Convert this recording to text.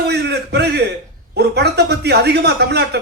வயதுக்கு பிறகு ஒரு படத்தை பத்தி அதிகமா தமிழ்நாட்டில்.